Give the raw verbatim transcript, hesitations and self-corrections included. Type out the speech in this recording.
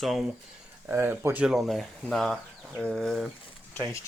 Są e, podzielone na e, części.